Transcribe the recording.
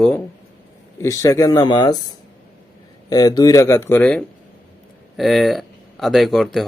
ইশরাকের নামাজ 2 রাকাত করে আদায় করতে।